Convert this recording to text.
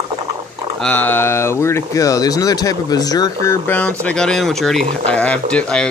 Where'd it go? There's another type of Berserker bounce that I got in, which I already I